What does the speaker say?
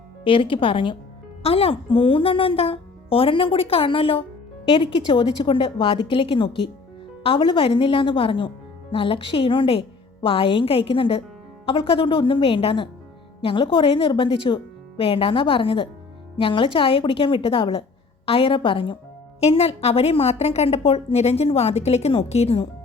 Eric പറഞ്ഞു. അല്ല, മൂന്നെണ്ണം എന്താ, ഒരെണ്ണം കൂടി കാണണമല്ലോ, എറിക്ക് ചോദിച്ചുകൊണ്ട് വാതിക്കലേക്ക് നോക്കി. അവൾ വരുന്നില്ല എന്ന് പറഞ്ഞു. നല്ല ക്ഷീണമുണ്ടേ, വായയും കഴിക്കുന്നുണ്ട്. അവൾക്കതുകൊണ്ട് ഒന്നും വേണ്ടാന്ന്. ഞങ്ങൾ കുറേ നിർബന്ധിച്ചു, വേണ്ടാന്നാ പറഞ്ഞത്. ഞങ്ങൾ ചായ കുടിക്കാൻ വിട്ടതാ അവള്, അയറ പറഞ്ഞു. എന്നാൽ അവരെ മാത്രം കണ്ടപ്പോൾ നിരഞ്ജൻ വാതിക്കലേക്ക് നോക്കിയിരുന്നു.